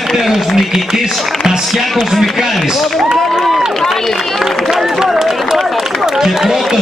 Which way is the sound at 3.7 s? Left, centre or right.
Centre.